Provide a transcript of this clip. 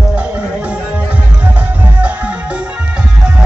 (no speech)